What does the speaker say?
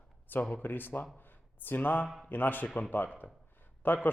цього крісла, ціна і наші контакти. Також